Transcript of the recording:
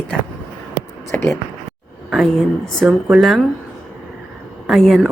Saglit. Ayan, zoom ko lang. Ayan.